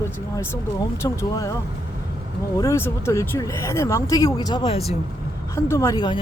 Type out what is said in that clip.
지금 활성도가 엄청 좋아요. 뭐 월요일서부터 일주일 내내 망태기 고기 잡아요 지금. 한두 마리가 아니야.